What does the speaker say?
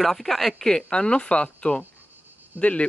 Grafica è che hanno fatto delle